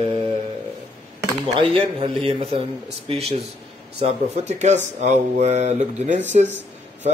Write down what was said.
المعين، هل هي مثلا species saprophyticus أو lugdunensis.